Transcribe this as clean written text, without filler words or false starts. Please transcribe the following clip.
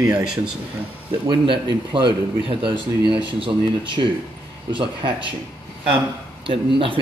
Lineations, that when that imploded, we had those lineations on the inner tube. It was like hatching. And nothing.